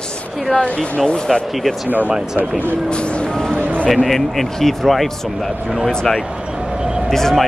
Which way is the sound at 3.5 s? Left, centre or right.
Right.